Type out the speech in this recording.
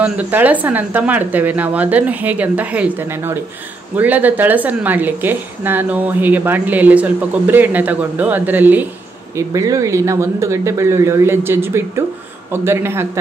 ಒಂದು ತಳಸನಂತ ಮಾಡ್ತೇವೆ ನಾವು, ಅದನ್ನು ಹೇಗೆ ಅಂತ ಹೇಳ್ತೇನೆ ನೋಡಿ. ಗುಳ್ಳದ ತಳಸನ್ ಮಾಡಲಿಕ್ಕೆ ನಾನು ಹೀಗೆ ಬಾಣಲೆಯಲ್ಲಿ ಸ್ವಲ್ಪ ಕೊಬ್ಬರಿ ಎಣ್ಣೆ ತಗೊಂಡು ಅದರಲ್ಲಿ ಈ ಬೆಳ್ಳುಳ್ಳಿನ ಒಂದು ಗಡ್ಡೆ ಬೆಳ್ಳುಳ್ಳಿ ಒಳ್ಳೆ ಜಜ್ಜಿಬಿಟ್ಟು ಒಗ್ಗರಣೆ ಹಾಕ್ತಾ.